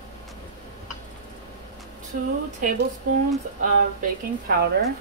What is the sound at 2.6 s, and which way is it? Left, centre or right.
Speech, right.